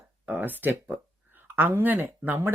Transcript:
Step. അങ്ങനെ നമ്മുടെ